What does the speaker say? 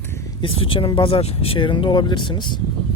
İsviçre'nin Basel şehrinde olabilirsiniz.